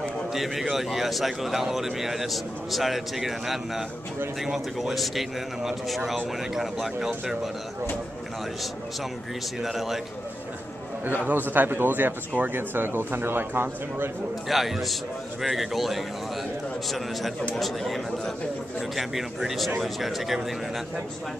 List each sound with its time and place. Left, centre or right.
0.3 s a man's voice: centre
9.6 s a man's voice: centre
11.2 s speech: right
14.5 s a man's voice: centre
17.6 s a man's voice: centre